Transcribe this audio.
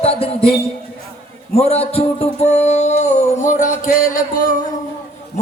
দিন দিন মোরা ছুটবো, মোরা খেলবো।